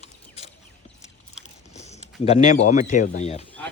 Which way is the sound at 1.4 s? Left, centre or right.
Left.